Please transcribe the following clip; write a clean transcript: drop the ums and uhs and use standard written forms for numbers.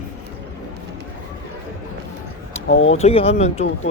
저기 가면 좀 또.